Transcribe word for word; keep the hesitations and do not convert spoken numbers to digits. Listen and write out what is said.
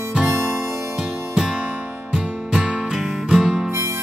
(no speech)